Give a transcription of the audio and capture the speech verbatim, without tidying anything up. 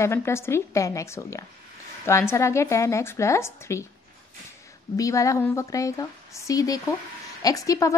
Seven plus three ten x हो गया, तो आंसर आ गया ten x plus three. B वाला होमवर्क रहेगा। सी देखो, एक्स की पावर।